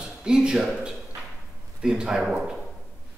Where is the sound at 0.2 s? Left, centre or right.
Centre.